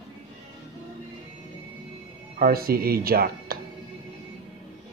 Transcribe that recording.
RCA jack.